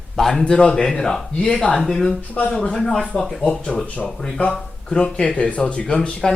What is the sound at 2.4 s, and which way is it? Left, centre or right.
Speech, left.